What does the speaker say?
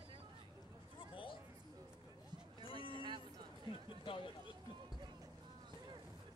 Threw a ball? They're like the hat was on. Oh, yeah.